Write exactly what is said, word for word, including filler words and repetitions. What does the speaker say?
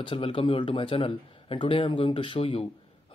Welcome you all to my channel, and today I am going to show you